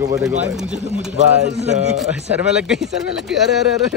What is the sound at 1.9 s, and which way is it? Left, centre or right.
Speech, centre.